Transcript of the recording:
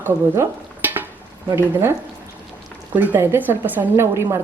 ಹಾಕೋಬೋದು. ನೋಡಿ, ಇದನ್ನು ಕುದೀತಾ ಇದೆ. ಸ್ವಲ್ಪ ಸಣ್ಣ ಉರಿ.